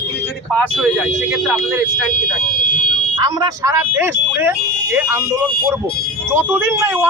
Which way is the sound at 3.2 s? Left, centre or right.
Centre.